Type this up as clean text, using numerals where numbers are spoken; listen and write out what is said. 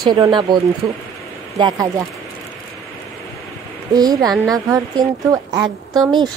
ছেড়ো না বন্ধু, দেখা যাক। এই রান্নাঘর কিন্তু একদমই।